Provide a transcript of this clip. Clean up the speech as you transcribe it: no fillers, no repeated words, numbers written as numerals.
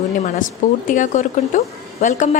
మనస్ఫూర్తిగా కోరుకుంటూ welcome.